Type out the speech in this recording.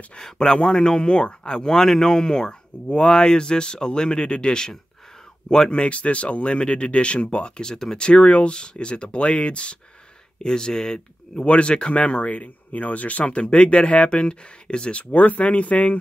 But I want to know more. I want to know more. Why is this a limited edition? What makes this a limited edition buck? Is it the materials? Is it the blades? What is it commemorating? You know, is there something big that happened? Is this worth anything?